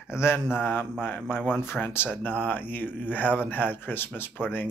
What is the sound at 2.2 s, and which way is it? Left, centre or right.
Speech, left.